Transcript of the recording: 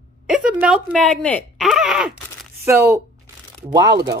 It's a milk magnet. Ah! So, a while ago,